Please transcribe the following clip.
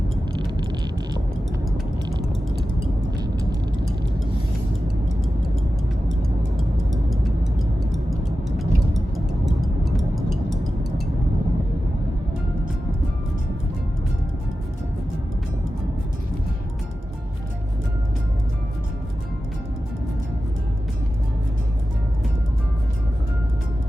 (no speech)